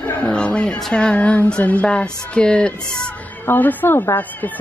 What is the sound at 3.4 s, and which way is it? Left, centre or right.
Speech, left.